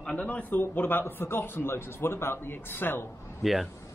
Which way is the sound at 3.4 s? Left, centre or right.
Centre.